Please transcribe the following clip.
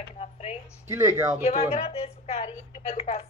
Aqui na frente. Que legal, E eu doutora. agradeço o carinho, a educação.